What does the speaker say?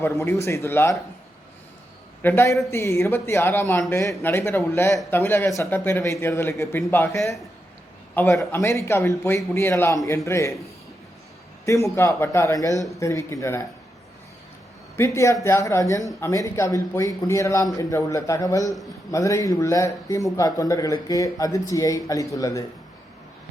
அவர் முடிவு செய்துள்ளார். 2026ஆம் ஆண்டு நடைபெறவுள்ள தமிழக சட்டப்பேரவை தேர்தலுக்கு பின்பாக அவர் அமெரிக்காவில் போய் குடியேறலாம் என்று திமுக வட்டாரங்கள் தெரிவிக்கின்றன. பிடிஆர் தியாகராஜன் அமெரிக்காவில் போய் குடியேறலாம் என்ற உள்ள தகவல் மதுரையில் உள்ள திமுக தொண்டர்களுக்கு அதிர்ச்சியை அளித்துள்ளது.